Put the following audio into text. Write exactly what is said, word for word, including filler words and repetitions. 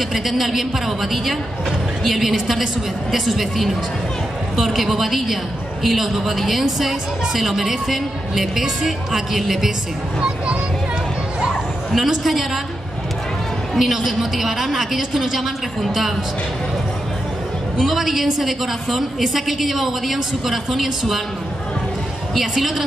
Que pretenda el bien para Bobadilla y el bienestar de, su, de sus vecinos, porque Bobadilla y los bobadillenses se lo merecen, le pese a quien le pese. No nos callarán ni nos desmotivarán aquellos que nos llaman rejuntados. Un bobadillense de corazón es aquel que lleva Bobadilla en su corazón y en su alma. Y así lo